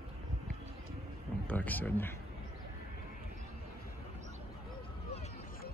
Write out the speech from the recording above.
Вот так сегодня.